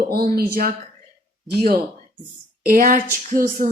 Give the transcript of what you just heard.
Olmayacak diyor. Eğer çıkıyorsanız.